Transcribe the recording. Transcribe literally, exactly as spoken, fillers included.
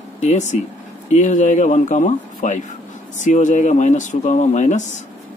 A C, A हो जाएगा one comma five, सी हो जाएगा minus two comma minus.